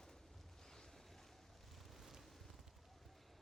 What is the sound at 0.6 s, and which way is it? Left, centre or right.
Boat, centre.